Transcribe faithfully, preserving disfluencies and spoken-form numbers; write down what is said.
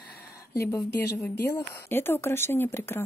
либо в бежево-белых. Это украшение прекрасно.